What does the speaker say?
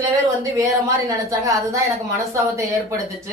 சில பேர் வந்து வேற மாதிரி நினைச்சாங்க. அதுதான் எனக்கு மனஸ்தாபத்தை ஏற்படுத்துச்சு.